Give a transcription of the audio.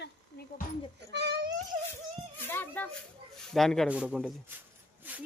నీకు ఒక పని చెప్తారా? దానికాడ కూడా గుంట.